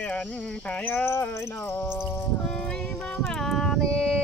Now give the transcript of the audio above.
ꞌnhính thái ơi ꞌnọ. Ôi, báu ꞌva ꞌnị